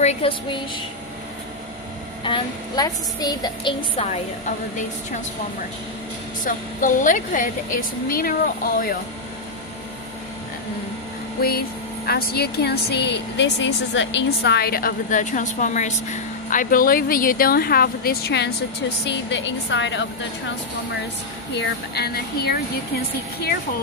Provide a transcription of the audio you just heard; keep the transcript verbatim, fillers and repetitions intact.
Breaker switch. And let's see the inside of this transformer. So the liquid is mineral oil. And we, as you can see, this is the inside of the transformers. I believe you don't have this chance to see the inside of the transformers here, and here you can see carefully.